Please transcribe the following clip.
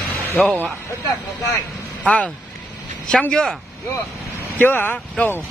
Đồ ạ. Xong chưa? Chưa hả? Đồ.